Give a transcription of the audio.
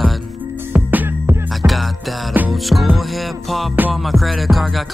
I got that old school hip hop on my credit card, got.